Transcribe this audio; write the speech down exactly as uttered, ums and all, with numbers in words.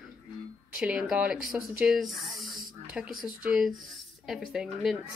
Chili and garlic sausages, turkey sausages, everything, mince.